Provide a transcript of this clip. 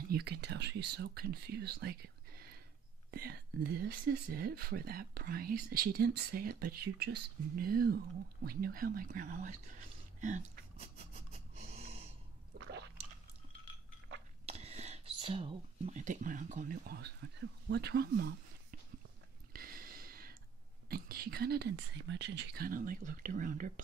And you can tell she's so confused, like, this is it for that price. She didn't say it, but you just knew. We knew how my grandma was. And so I think my uncle knew also. I said, what's wrong, Mom? And she kind of didn't say much, and she kind of like looked around her.